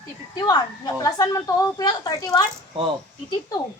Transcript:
51. Nya Oh. plasan man to pila 31, Oh. 82.